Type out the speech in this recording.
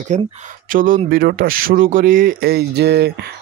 দেখেন, চলুন ভিডিওটা শুরু করি। এই যে।